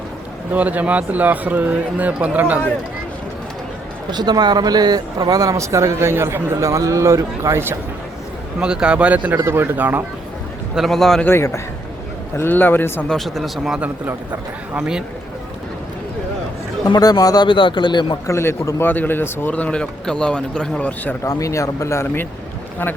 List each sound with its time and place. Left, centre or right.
0.5 s speech: centre
4.1 s speech: right
8.6 s speech: centre
9.4 s speech: right
10.8 s speech: centre
11.3 s a man's voice: left
13.1 s speech: centre
14.8 s speech: centre
17.0 s a man's voice: left
17.4 s speech: left
18.3 s speech: left
18.8 s speech: left
21.2 s speech: left